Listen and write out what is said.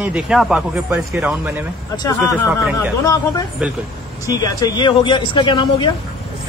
ये देख रहे हैं आप आंखों के ऊपर इसके राउंड बने हुए। अच्छा, हाँ, दोनों आंखों पे, बिल्कुल ठीक है। अच्छा ये हो गया, इसका क्या नाम हो गया?